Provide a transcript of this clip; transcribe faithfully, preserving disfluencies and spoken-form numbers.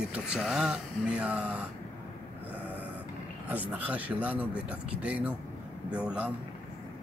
תוצאה מההזנחה שלנו בתפקידנו בעולם.